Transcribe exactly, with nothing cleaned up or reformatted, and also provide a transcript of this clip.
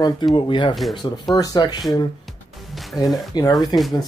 Run through what we have here. So the first section, and you know, everything's been